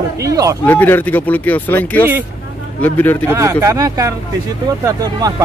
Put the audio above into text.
Kios. Lebih dari 30 kios. Selain kios, lebih dari 30 kios. Karena di situ ada rumah.